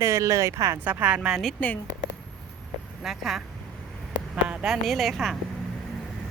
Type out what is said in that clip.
ดินเลยผ่านสะพานมานิดนึง นะคะ มาด้านนี้เลยค่ะ